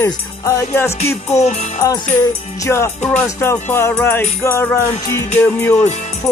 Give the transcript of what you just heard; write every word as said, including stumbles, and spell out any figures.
I just keep calm and say, Jah Rastafari, guarantee them yours.